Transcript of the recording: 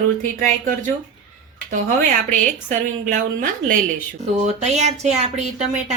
જરૂરથી ટ્રાય કરજો. તો હવે આપણે એક સર્વિંગ બાઉલમાં લઈ લઈશું. તો તૈયાર છે આપણી ટમેટા.